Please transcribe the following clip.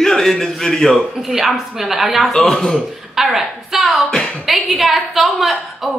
We gotta end this video. Okay, I'm swearing like y'all see. All right, so thank you guys so much. Oh.